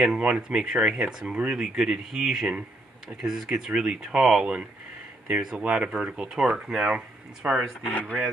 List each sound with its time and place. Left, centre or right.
0.2 s speech: centre
7.4 s speech: right
7.8 s speech: left